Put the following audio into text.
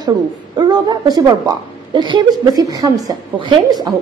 حروف، الرابع بسيب 4، الخامس بسيب 5، والخامس اهو.